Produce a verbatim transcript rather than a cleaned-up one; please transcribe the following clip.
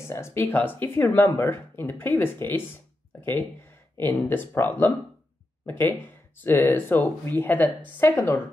Sense because if you remember in the previous case, okay, in this problem, okay, so, so we had a second order.